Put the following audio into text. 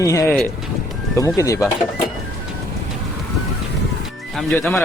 હે તો મૂકી દે પાછું. આમ જો તમારા.